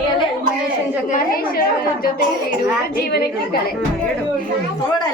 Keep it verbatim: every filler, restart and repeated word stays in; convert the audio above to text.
ಮಹೇಶನ್ ಜೊತೆ ಮಹೇಶ ಜೊತೆಯಲ್ಲಿರುವುದು ಜೀವನಕ್ಕೆ ಕಳೆ.